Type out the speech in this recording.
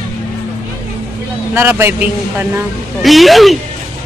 Narabay bingka na.